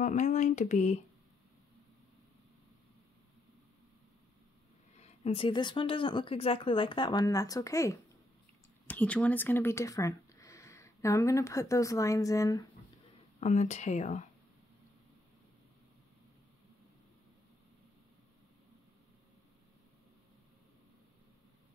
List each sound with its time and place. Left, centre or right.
0.0 s speech: left
4.9 s speech: left
13.4 s speech: left